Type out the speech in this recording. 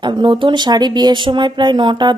নতুন শাড়ি বিয়ের সময় প্রায় 9টা।